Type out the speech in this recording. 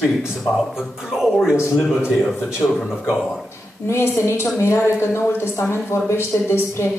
Speaks about the glorious liberty of the children of God. Nu este nicio mirare că Noul Testament vorbește despre